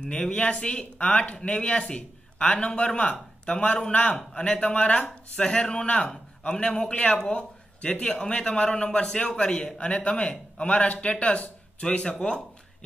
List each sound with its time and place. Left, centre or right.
0.0 s a man's voice: left
1.0 s a man's voice: left
1.3 s a man's voice: left
11.8 s a man's voice: left